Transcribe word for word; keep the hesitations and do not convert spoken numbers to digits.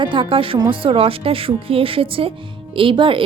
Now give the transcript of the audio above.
থাকা সমস্ত রসটা শুকিয়ে এসেছে। এইবার।